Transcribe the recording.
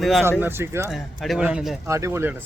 സന്ദർശിക്കുക. അടിപൊളിയാണല്ലേ? അടിപൊളിയാണ്.